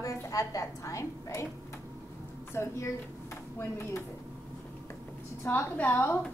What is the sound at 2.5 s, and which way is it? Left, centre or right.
A woman's voice, left.